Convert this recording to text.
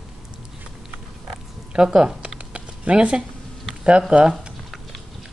ކޮއްކޮ. މިނގަސެ. ކޮއްކޮ.